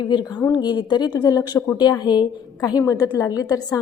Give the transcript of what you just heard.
विरघळून गेली तरी तुझं लक्ष कुठे आहे? काही मदत लागली तर सांग.